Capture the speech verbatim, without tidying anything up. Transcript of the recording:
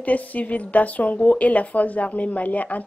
Civile d'Ansongo et les forces armées maliennes.